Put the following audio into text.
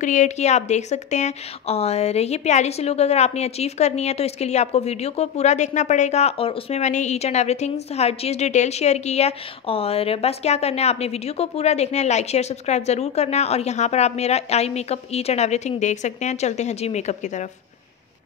Create किया, आप देख सकते हैं। और ये प्यारी सी लुक अगर आपने अचीव करनी है तो इसके लिए आपको वीडियो को पूरा देखना पड़ेगा और उसमें मैंने each and everything her cheese detail share की है। और बस क्या करना है, आपने वीडियो को पूरा देखना है, like share subscribe ज़रूर करना है। और यहाँ पर आप मेरा eye makeup each and everything देख सकते हैं। चलते हैं जी मेकअप की तरफ।